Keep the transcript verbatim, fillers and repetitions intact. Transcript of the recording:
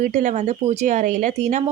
வீட்டில் வந்து பூஜை அறையில் தினமும்.